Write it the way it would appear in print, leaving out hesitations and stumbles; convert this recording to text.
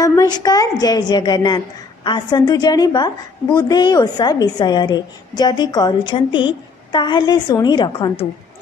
ନମସ୍କାର, ଜୟ ଜଗନ୍ନାଥ। ଆସନ୍ତୁ ଜାଣିବା ବୁଧେଇ ଓଷା ବିଷୟରେ। ଯଦି କରୁଛନ୍ତି ତାହେଲେ ଶୁଣି ରଖନ୍ତୁ।